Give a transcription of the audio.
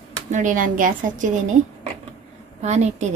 ನೋಡಿ, ನಾನು gas ಹಚ್ಚಿದ್ದೀನಿ, PAN ಇಟ್ಟಿದ್ದೀನಿ.